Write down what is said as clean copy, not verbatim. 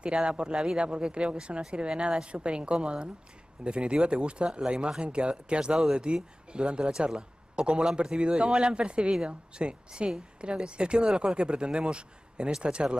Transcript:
Tirada por la vida, porque creo que eso no sirve de nada, es súper incómodo, ¿no? En definitiva, ¿te gusta la imagen que has dado de ti durante la charla? ¿O cómo la han percibido ellos? ¿Cómo la han percibido? Sí. Sí, creo que sí. Es que una de las cosas que pretendemos en esta charla